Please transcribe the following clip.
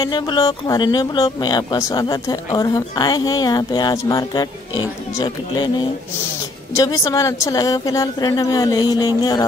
New blog, हमारे new blog में आपका स्वागत है। और हम आए हैं यहाँ पे आज मार्केट एक जैकेट लेने। जो भी सामान अच्छा लगेगा फिलहाल फ्रेंड हम यहाँ ले ही लेंगे। और।